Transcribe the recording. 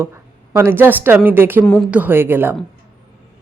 মানে জাস্ট আমি দেখে মুগ্ধ হয়ে গেলাম।